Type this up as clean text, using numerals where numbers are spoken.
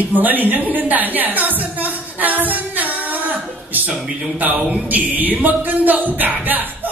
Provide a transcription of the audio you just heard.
Mga linyang hinanda niya. Nasaan na? Nasaan na? 1 milyong taong di magkanda ugaga.